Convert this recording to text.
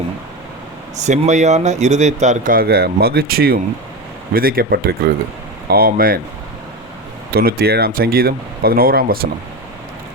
செம்மையான இருதயத்தாருக்காக மகிழ்ச்சியும் விதைக்கப்பட்டிருக்கிறது. ஆமென். 97ஆம் சங்கீதம் 11ஆம் வசனம்.